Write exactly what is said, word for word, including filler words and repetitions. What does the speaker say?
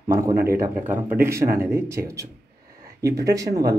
మనకున్న డేటా ప్రకారం ప్రిడిక్షన్ అనేది చేయొచ్చు. ఈ ప్రిడిక్షన్ వల్ల.